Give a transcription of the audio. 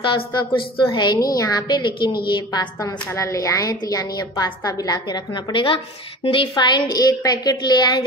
Pasta कुछ तो है नहीं यहाँ पे, लेकिन ये पास्ता मसाला ले आए हैं, तो यानी अब पास्ता भी ला के रखना पड़ेगा। रिफाइंड एक पैकेट ले आए।